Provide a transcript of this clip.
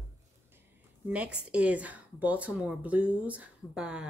Next is Baltimore Blues by